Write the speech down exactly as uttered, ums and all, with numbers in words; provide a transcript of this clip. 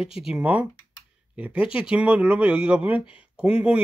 Patch dimmer. 예, patch dimmer 누르면 여기 가보면 공공이.